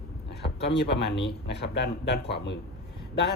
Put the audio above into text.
นะครับก็มีประมาณนี้นะครับด้านขวามือ ด้าน